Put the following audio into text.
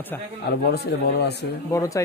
আর বড় ছেলে বড় আছে। বড় চাই।